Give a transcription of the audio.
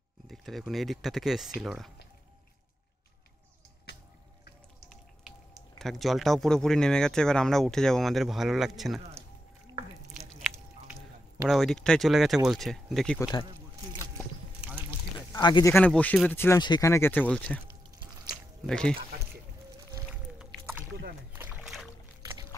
দিকটা দেখুন, এই দিকটা থেকে এসেছিল ওরা। থাক, জলটাও পুরোপুরি নেমে গেছে, এবার আমরা উঠে যাবো, আমাদের ভালো লাগছে না। ওরা ওই দিকটায় চলে গেছে বলছে, দেখি কোথায়। আগে যেখানে বসে পেতেছিলাম সেখানে গেছে বলছে, দেখি।